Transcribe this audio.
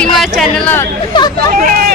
চেনেলত।